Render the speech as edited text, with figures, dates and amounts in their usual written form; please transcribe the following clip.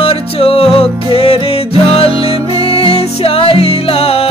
চোখের জল মিশাইলা।